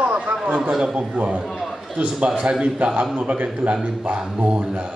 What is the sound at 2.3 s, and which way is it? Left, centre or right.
Speech, right.